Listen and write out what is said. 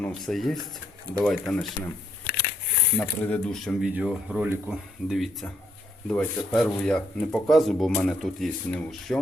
Все є. Давайте почнемо. На предыдущем відеоролику дивіться. Давайте перву я не показую, бо в мене тут є не.